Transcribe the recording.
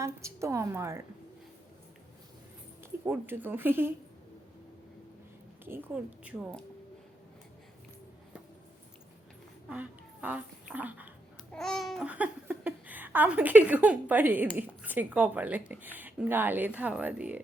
লাগছে তো আমার। কি করছো তুমি? কি করছো? আমাকে ঘুম পাড়িয়ে দিচ্ছে কপালে গালে থাবা দিয়ে।